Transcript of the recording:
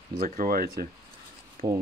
Закрываете.